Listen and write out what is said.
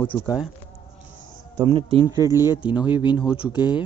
हो चुका है। तो हमने 3 ट्रेड लिए, तीनों ही विन हो चुके हैं।